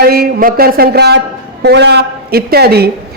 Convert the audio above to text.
Makar Sankrant, Pola इत्यादी.